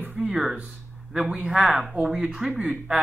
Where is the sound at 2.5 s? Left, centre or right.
Right.